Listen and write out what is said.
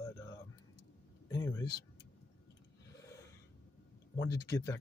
But anyways, wanted to get that.